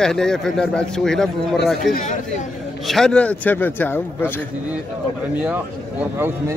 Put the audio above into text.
هنايا في الأربعة السويهله بمراكش. شحال الثمن تاعهم؟ باش 484.